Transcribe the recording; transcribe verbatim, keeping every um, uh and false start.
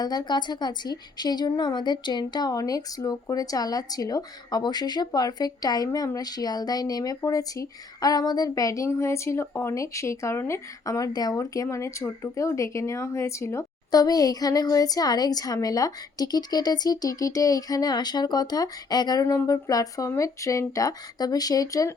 শিয়ালদার কাছাকাছি, সেই জন্য আমাদের ট্রেনটা অনেক স্লো করে চালাচ্ছিল। অবশেষে পারফেক্ট টাইমে আমরা শিয়ালদায় নেমে পড়েছি। আর আমাদের ব্যাডিং হয়েছিল অনেক, সেই কারণে আমার দেওরকে মানে ছোট্টুকেও ডেকে নেওয়া হয়েছিল। তবে এইখানে হয়েছে আরেক ঝামেলা। টিকিট কেটেছি, টিকিটে এইখানে আসার কথা এগারো নম্বর প্ল্যাটফর্মের ট্রেনটা, তবে সেই ট্রেন।